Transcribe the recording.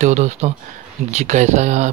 हो दोस्तों जी कैसा।